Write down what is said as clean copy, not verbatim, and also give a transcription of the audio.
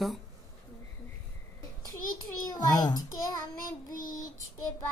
3 3 white के हमें बीच के।